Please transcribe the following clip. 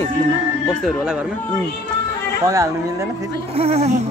बस्नेहरू होला घरमा। पगाल्नु मिल्दैन फेरि।